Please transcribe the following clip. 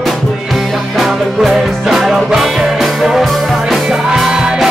Bleed. I found the graveside of rock and roll by the side.